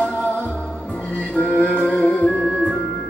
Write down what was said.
ないで。